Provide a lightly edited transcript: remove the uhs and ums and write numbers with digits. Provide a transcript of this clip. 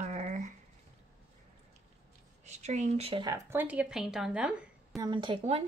Our string should have plenty of paint on them. I'm gonna take one